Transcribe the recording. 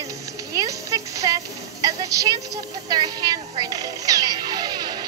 View success as a chance to put their handprints in cement.